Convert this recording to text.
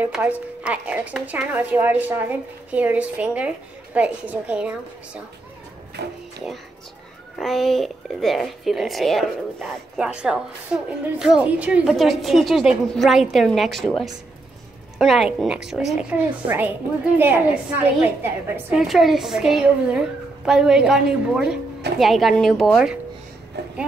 Parts at Erickson's channel. If you already saw them, he hurt his finger, but he's okay now. So yeah, it's right there if you can see it. Really bad. Yeah, so And there's teachers, bro, but there's teachers like right there next to us. Or not like next to us, like right. We're gonna try to skate. Not like right there, but it's We're gonna try to skate over there. By the way, I got a new board. Yeah, you got a new board.